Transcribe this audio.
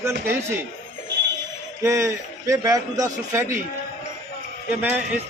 گل کہی سی کہ pay back to the society, کہ میں اس۔